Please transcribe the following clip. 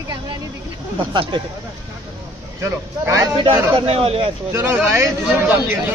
Camera नहीं दिख रहा। चलो गाइस, डांस करने वाले हो। चलो गाइस।